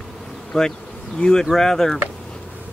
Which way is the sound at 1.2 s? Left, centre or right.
Centre.